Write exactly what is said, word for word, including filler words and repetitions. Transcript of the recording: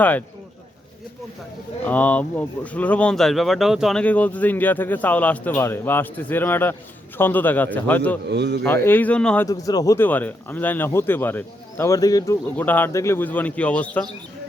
ষাট, ষোলোশো পঞ্চাশ। ব্যাপারটা হচ্ছে অনেকেই বলছে যে ইন্ডিয়া থেকে চাউল আসতে পারে বা আসতেছে, এরকম একটা সন্দেহ দেখাচ্ছে হয়তো, এই জন্য হয়তো কিছুটা হতে পারে, আমি জানি না, হতে পারে। তারপর দেখি একটু গোটা হাট দেখলে বুঝবো না কি অবস্থা।